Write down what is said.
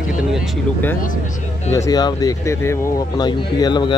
कितनी अच्छी लुक है। जैसे आप देखते थे वो अपना UPL वगैरह।